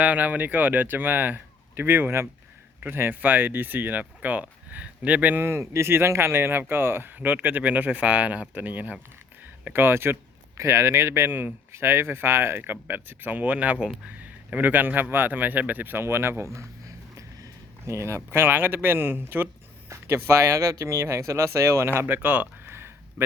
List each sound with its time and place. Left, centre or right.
0.0 s speech: right
5.4 s speech: right
10.6 s speech: right
11.3 s speech: right
11.7 s a man's voice: right
17.2 s speech: right
22.7 s a sound: right